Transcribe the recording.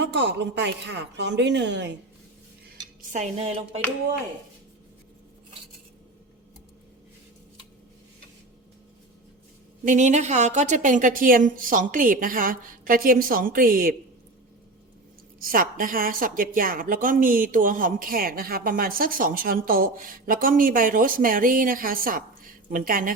มะกอกลงไปค่ะ พร้อมด้วยเนย ใส่เนยลงไปด้วย ในนี้นะคะก็จะเป็นกระเทียม2กลีบนะคะ กระเทียม2กลีบ สับนะคะ สับหยาบๆ แล้วก็มีตัวหอมแขกนะคะ ประมาณสัก2ช้อนโต๊ะ แล้วก็มีใบโรสแมรี่นะคะ สับเหมือนกันนะ